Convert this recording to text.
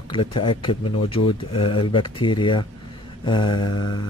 للتأكد من وجود البكتيريا.